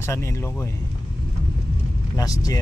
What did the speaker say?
Son-in-law ko eh. Last year.